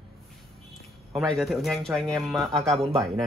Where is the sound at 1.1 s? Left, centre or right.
Centre.